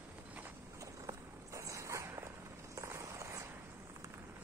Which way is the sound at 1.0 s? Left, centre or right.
Right.